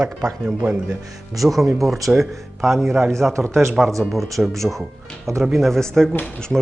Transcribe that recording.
Tak pachnie obłędnie. W brzuchu mi burczy, pani realizator też bardzo burczy w brzuchu. Odrobinę wystygł, już.